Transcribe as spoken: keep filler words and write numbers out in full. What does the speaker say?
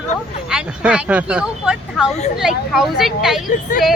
And thank you for thousand like thousand times.